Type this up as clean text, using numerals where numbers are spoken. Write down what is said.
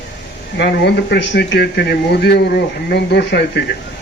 ನಾನು ಒಂದು ಪ್ರಶ್ನೆ ಕೇಳ್ತೀನಿ. ಮೋದಿಯವರು 11 ವರ್ಷ ಆಯ್ತು ಈಗ.